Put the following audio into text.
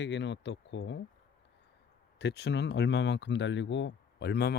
에게는 어떻고 대추는 얼마만큼 달리고 얼마만큼.